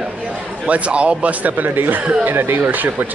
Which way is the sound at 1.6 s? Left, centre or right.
Right.